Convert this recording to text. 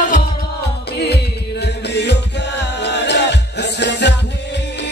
غرامي نبي كان.